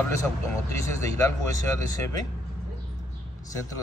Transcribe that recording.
Automotrices de Hidalgo SADCB, Centro.